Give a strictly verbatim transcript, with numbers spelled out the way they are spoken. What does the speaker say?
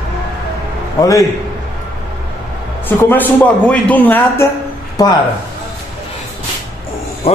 Olha aí. Você começa um bagulho e do nada para.